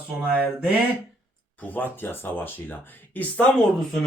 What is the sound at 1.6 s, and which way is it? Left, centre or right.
Speech, left.